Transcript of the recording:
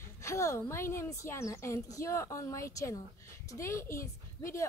Hello, my name is Yana and you're on my channel. Today is video.